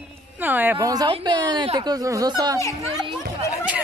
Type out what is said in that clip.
Não, é bom usar o pé, né? Tem que usar só.